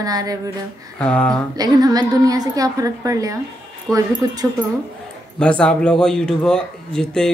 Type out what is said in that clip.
बना रहे वीडियो। हाँ। लेकिन हमें दुनिया से क्या फर्क पड़ लिया, कोई भी कुछ कहो। बस आप लोगों यूट्यूब जितने।